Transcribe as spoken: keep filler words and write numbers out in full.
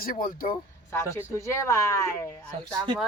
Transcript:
बोलतो. साक्षी तुझे बाय. ऐसा.